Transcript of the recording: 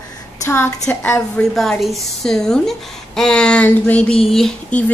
Talk to everybody soon, and maybe even.